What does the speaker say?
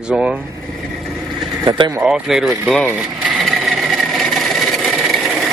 On. I think my alternator is blown.